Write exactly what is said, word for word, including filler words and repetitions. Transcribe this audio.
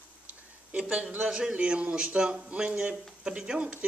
И предложили ему, что мы не придем к тебе.